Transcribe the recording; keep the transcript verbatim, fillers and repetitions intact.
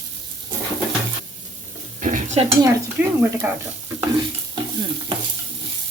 சட்னி அரைச்சிட்டு உங்கள்கிட்ட காட்டுறோம். ம்.